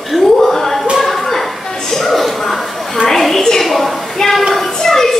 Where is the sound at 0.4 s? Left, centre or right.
Centre.